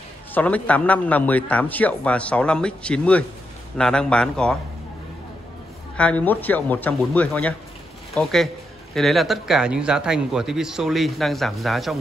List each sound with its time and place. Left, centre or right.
0.3 s a man's voice: centre
5.9 s a man's voice: centre